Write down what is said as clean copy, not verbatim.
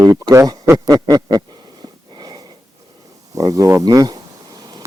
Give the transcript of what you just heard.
Rybka. Bardzo ładny.